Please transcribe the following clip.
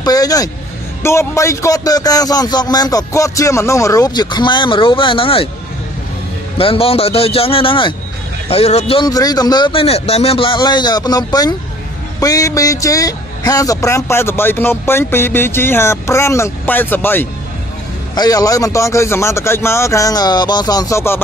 ពេកហើយទោះបីគាត់ធ្វើការសន្តិសុខមែនក៏គាត់ជាមនុស្សមួយរូបជាខ្មែរមួយរូបដែរហ្នឹងហើយមែនបងត្រូវធ្វើអញ្ចឹងហ្នឹងហើយហើយរថយន្តសេរីទំនើបនេះដែលមានផ្លាកលេខភ្នំពេញ 2BG 5583ភ្នំពេញ 2BG 55និង83ហើយឥឡូវមិនទាន់ឃើញសមត្ថកិច្ចមកខាងបងសន្តិសុខក៏។